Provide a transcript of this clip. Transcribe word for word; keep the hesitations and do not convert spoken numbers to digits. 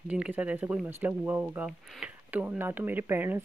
जिनके साथ ऐसा कोई मसला हुआ होगा। तो ना तो मेरे पेरेंट्स।